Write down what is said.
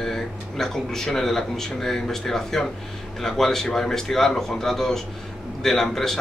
Unas conclusiones de la comisión de investigación en la cual se iba a investigar los contratos de la empresa.